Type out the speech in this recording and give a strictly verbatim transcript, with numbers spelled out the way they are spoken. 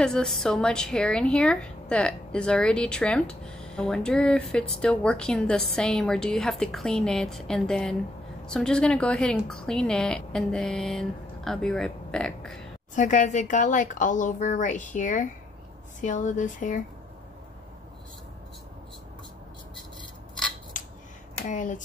There's so much hair in here that is already trimmed. I wonder if it's still working the same or do you have to clean it and then... So I'm just gonna go ahead and clean it and then I'll be right back. So guys, it got like all over right here. See all of this hair? All right, let's